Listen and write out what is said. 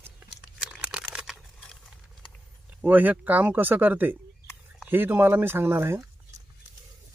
व हे काम कसं करते हेही तुम्हाला मी सांगणार आहे.